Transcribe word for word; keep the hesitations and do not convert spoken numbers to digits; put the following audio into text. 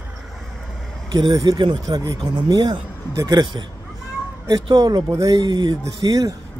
Quiere decir que nuestra economía decrece. Esto lo podéis decir.